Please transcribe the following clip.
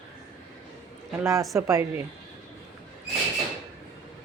ह्याला असं पाहिजे.